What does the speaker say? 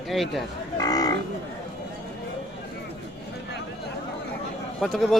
এইটার কত কি?